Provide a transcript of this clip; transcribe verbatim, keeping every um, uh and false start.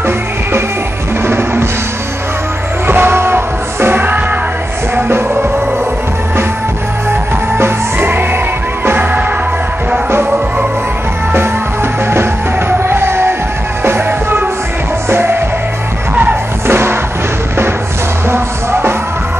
Vou buscar esse amor. Sei que nada acabou. Meu bem, é tudo sem você. Só, só.